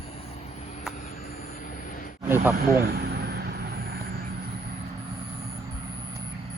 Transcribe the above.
อันนี้ผักบุ้ง